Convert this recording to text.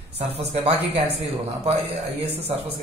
Surface, ബാക്കി cancel ചെയ്ത് പോകുന്നതാണ്. അപ്പൊ IS surface.